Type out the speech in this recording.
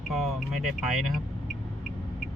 ก็ไม่ได้ไปนะครับ